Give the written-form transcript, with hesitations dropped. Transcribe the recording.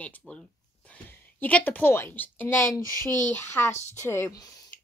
You get the point. And then she has to.